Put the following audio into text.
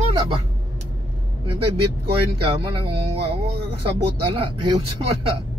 Na ba? Ngantay Bitcoin ka man ang wa ka kasabot ana kay unsa man na.